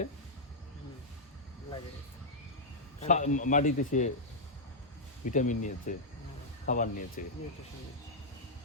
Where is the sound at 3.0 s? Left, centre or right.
Centre.